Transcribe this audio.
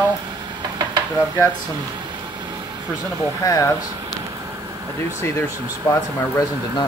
That I've got some presentable halves, I do see there's some spots that my resin did not